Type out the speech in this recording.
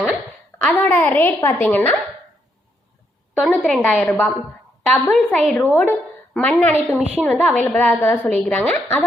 அதோட ரேட் பார்த்தீங்கன்னா 92,000 ரூபாய். Double side road மண் அணைப்பு மிஷின் வந்து அவைலபிளாக இருக்கிறதா சொல்லியிருக்கிறாங்க.